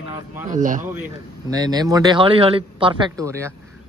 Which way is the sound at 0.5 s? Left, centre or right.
Right.